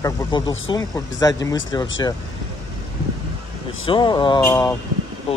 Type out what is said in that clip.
Как бы кладу в сумку, без задней мысли вообще. И все.